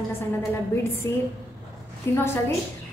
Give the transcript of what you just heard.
ಸಣ್ಣ ಸಣ್ಣದೆಲ್ಲ ಬಿಡಿಸಿ ತಿನ್ನೋಷ್ಟರಲ್ಲಿ.